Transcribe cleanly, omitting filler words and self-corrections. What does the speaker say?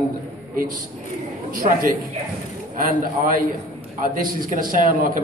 It's tragic, and I this is going to sound like a